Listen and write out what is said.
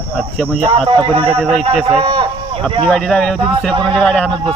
आजच्या म्हणजे आत्तापर्यंत त्याचा इतिहास आहे. आपली गाडी लागली होती, दुसऱ्या कोणाच्या गाड्या हाणत बसत.